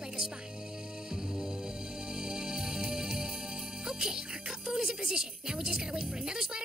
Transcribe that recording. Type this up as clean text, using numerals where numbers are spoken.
Like a spy. Okay, our cup phone is in position. Now we just gotta wait for another spider.